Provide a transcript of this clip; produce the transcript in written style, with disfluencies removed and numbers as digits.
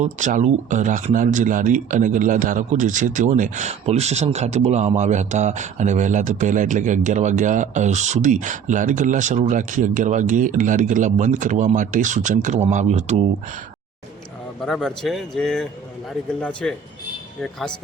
ચાલુ રાખનાર જે લારી અને ગલ્લા ધારકો જે છે તેઓને પોલીસ સ્ટેશન ખાતે બોલાવવામાં આવ્યા હતા અને વહેલા તે પહેલાં, એટલે કે 11 વાગ્યા સુધી લારી ગલ્લા શરૂ રાખી 11 વાગ્યે લારી ગલ્લા બંધ કરવા માટે સૂચન કરવામાં આવ્યું હતું. બરાબર છે, જે લારી ગલ્લા છે એ ખાસ.